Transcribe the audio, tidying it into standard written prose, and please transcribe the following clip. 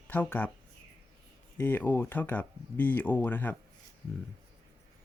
เท่ากับ AO เท่ากับ BO นะครับ